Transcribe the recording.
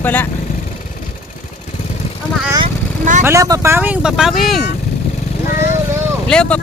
ไปละ มา มาเร็วป๊าป๊าวิ่งป๊าป๊าวิ่ง เร็วป๊า